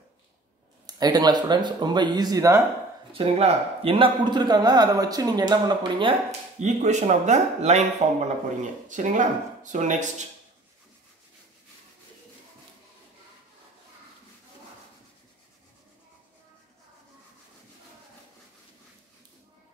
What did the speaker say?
ரைட்டுங்களா ஸ்டூடெண்ட்ஸ்? ரொம்ப ஈஸி தான். சரிங்களா? என்ன கொடுத்துருக்காங்க அதை வச்சு நீங்கள் என்ன பண்ண போறீங்க, equation of the line form பண்ண போறீங்க. சரிங்களா? So next.